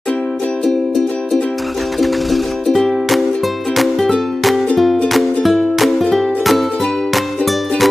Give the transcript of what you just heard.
(no speech)